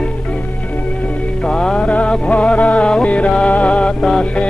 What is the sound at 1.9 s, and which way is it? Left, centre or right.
Music, left.